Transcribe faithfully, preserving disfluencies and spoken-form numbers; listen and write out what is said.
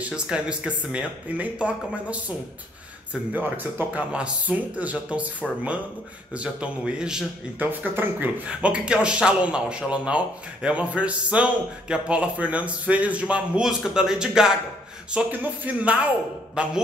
Eles caem no esquecimento e nem tocam mais no assunto. Você entendeu? A hora que você tocar no assunto, eles já estão se formando, eles já estão no EJA, então fica tranquilo. Mas o que é o Shallow Now? O Shallow Now é uma versão que a Paula Fernandes fez de uma música da Lady Gaga. Só que no final da música,